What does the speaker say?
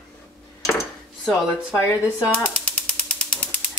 So let's fire this up.